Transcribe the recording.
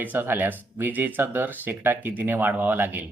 झाल्यास विजेचा दर शेकडा कितीने वाढवावा लागेल?